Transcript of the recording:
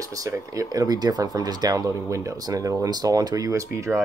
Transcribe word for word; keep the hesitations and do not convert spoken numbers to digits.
Specific. It'll be different from just downloading Windows, and it'll install onto a U S B drive.